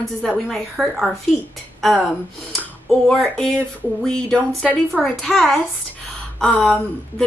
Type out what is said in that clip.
Is that we might hurt our feet. Or if we don't study for a test, the